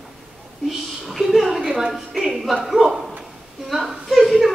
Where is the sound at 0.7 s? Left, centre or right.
Centre.